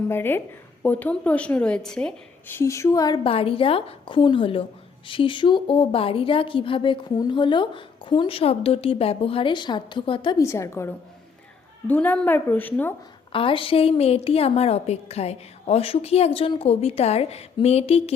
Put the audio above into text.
নম্বরের প্রথম প্রশ্ন রয়েছে, শিশু আর বাড়িরা খুন হলো। শিশু ও বাড়িরা কিভাবে খুন হলো? খুন শব্দটি ব্যবহারের সার্থকতা বিচার করো। 2 নম্বর প্রশ্ন, আর সেই মেয়েটি আমার অপেক্ষায়। অসুখী একজন কবিতার মেয়েটি।